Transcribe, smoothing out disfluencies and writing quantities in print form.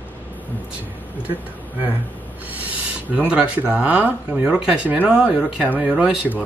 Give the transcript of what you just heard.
그렇지. 됐다. 예. 요 정도로 합시다. 그러면 요렇게 하시면은, 요렇게 하면 요런 식으로.